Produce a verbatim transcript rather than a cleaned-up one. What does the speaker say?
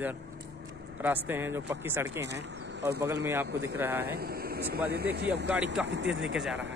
इधर रास्ते हैं जो पक्की सड़कें हैं और बगल में आपको दिख रहा है। उसके बाद ये देखिए अब गाड़ी काफ़ी तेज़ लेके जा रहा है।